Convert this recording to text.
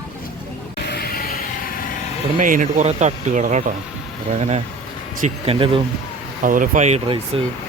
ഇവിടെ മെയിനായിട്ട് കുറേ തട്ടുകട കേട്ടോ. ഇവിടെ അങ്ങനെ ചിക്കന്റെ ഇതും അതുപോലെ ഫ്രൈഡ് റൈസ്.